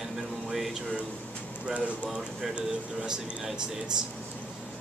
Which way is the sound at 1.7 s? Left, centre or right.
Right.